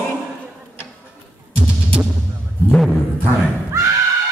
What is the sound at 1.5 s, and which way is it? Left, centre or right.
Music, centre.